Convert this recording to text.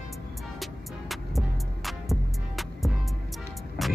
Right